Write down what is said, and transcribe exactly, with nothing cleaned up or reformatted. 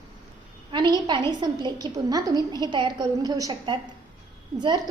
आणि हे पाणी संपले की पुन्हा तुम्ही हे तयार करून घेऊ शकतात. जर.